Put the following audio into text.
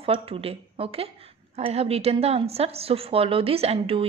For today. Okay, I have written the answer, so follow this and do.